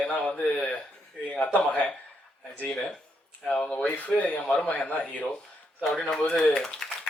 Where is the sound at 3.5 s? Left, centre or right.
Left.